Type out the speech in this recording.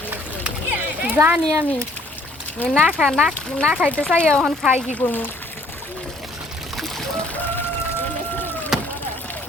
জানি আমি না খাইতে চাই, এখন খাই, কি করবো?